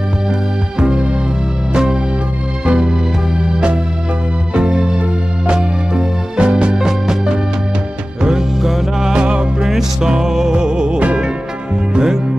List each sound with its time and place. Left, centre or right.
0.7 s music: centre
4.6 s music: right
9.1 s music: right
9.7 s music: centre